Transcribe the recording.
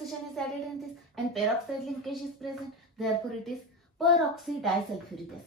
Oxygen is added in this and peroxide linkage is present. Therefore, it is peroxydisulfuric acid.